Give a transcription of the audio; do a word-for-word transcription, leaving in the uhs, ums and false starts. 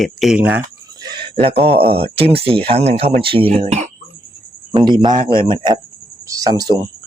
เองนะ แล้วก็เอ่อจิ้มสี่ครั้งเงินเข้าบัญชีเลย มันดีมากเลยเหมือนแอปซัมซุง.